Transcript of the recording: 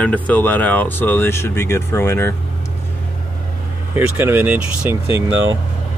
Time to fill that out, so they should be good for winter. Here's kind of an interesting thing though.